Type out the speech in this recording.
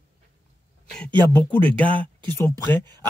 Il y a beaucoup de gars qui sont prêts à